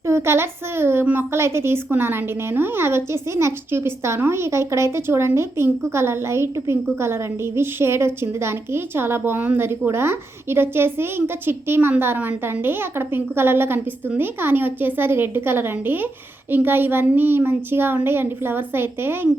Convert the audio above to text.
2 colours మొక్కలు అయితే తీసుకున్నానండి నేను. అవి వచ్చేసి నెక్స్ట్ చూపిస్తాను. ఇక ఇక్కడైతే చూడండి, pink colour, light pink colour అండి. ఇవి షేడ్ వచ్చింది దానికి, చాలా బాగుంది అది కూడా. ఇది వచ్చేసి ఇంకా చిట్టి మందారం అంటండి. అక్కడ పింక్ కలర్లో కనిపిస్తుంది, కానీ వచ్చేసి అది రెడ్ కలర్ అండి. ఇంకా ఇవన్నీ మంచిగా ఉండేయండి ఫ్లవర్స్ అయితే.